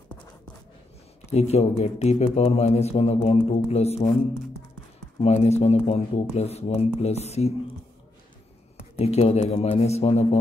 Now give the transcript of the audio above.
ये क्या हो गया, टी पे power -1 upon 2 plus 1 -1 upon 2 plus 1 plus c, ये क्या हो जाएगा -1 अपॉन।